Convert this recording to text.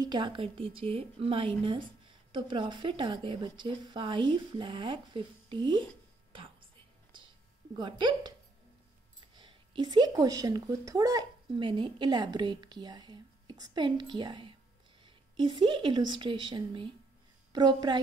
क्या कर दीजिए, माइनस, तो प्रॉफिट आ गए बच्चे 5,50,000। Got it? इसी क्वेश्चन को थोड़ा मैंने इलेबोरेट किया है, एक्सपेंड किया है। इसी इलस्ट्रेशन में प्रोप्राइटर।